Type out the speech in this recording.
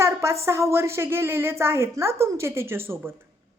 4, 5, 6 वर्ष गेलेलेच आहेत ना तुमचे त्याच्यासोबत.